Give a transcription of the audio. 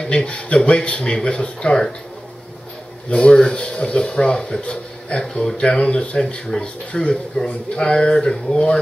That wakes me with a start. The words of the prophets echo down the centuries, truth grown tired and worn.